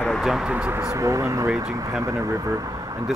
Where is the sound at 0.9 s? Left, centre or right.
Right.